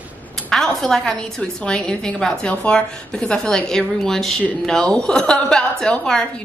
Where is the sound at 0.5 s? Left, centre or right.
Centre.